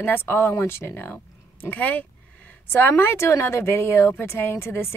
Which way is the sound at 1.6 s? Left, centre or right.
Left.